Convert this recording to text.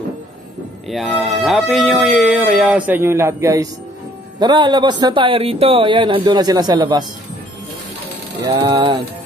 Ayan. Happy New Year. Ayan sa inyong lahat, guys. Tara, labas na tayo rito. Ayan, andun na sila sa labas. Ayan.